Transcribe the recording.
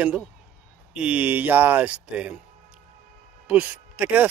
Y ya, pues te quedas.